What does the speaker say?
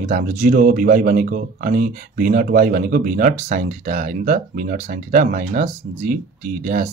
यो त हाम्रो जिरो हो भिवाई भनेको, अनि भी not why भनेको भी not sine theta, होइन त? V naught sine theta minus GT dash।